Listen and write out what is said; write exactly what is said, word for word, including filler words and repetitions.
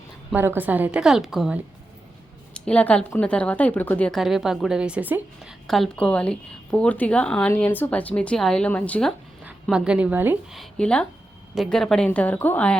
మరొకసారి అయితే కలుపుకోవాలి. ఇలా కలుపుకున్న తర్వాత ఇప్పుడు కొద్దిగా కరివేపాకు కూడా వేసేసి కలుపుకోవాలి. పూర్తిగా ఆనియన్స్, పచ్చిమిర్చి ఆయిల్లో మంచిగా మగ్గనివ్వాలి. ఇలా దగ్గర పడేంత వరకు.